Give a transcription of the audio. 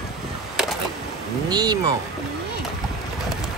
นีโม